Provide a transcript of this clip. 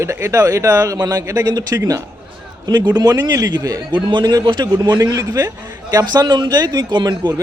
এটা এটা মানে এটা কিন্তু ঠিক না। তুমি গুড মর্নিংই লিখবে, গুড মর্নিংয়ের পোস্টে গুড মর্নিং লিখবে, ক্যাপশান অনুযায়ী তুমি কমেন্ট করবে।